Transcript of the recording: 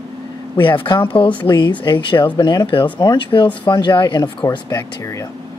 We have compost, leaves, eggshells, banana peels, orange peels, fungi, and of course bacteria.